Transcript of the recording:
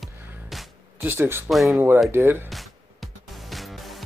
Just to explain what I did.